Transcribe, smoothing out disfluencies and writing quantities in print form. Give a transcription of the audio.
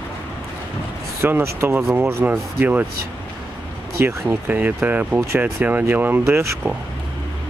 Все, на что возможно сделать техникой. Это получается, я надел МДшку.